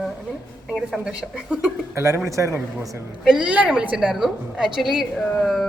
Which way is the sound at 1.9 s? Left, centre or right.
Right.